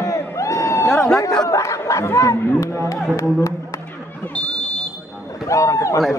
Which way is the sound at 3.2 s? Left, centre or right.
Left.